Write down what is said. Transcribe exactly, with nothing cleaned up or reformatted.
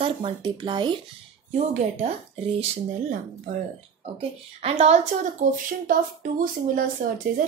Are multiplied, you get a rational number. Okay, and also the coefficient of two similar surds is a